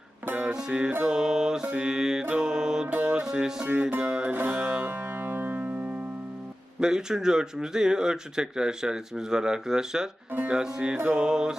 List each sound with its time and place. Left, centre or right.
0.4 s speech: centre
2.3 s music: centre
2.8 s music: right
3.7 s music: right
4.0 s music: centre
4.4 s music: right
6.7 s speech: centre